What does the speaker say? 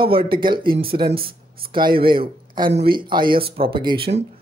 Vertical incidence skywave NVIS propagation.